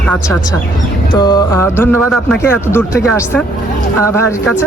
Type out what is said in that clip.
আচ্ছা আচ্ছা, তো ধন্যবাদ আপনাকে এত দূর থেকে আসছেন ভাইয়ের কাছে।